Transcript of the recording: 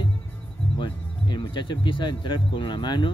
Bueno, el muchacho empieza a entrar con la mano.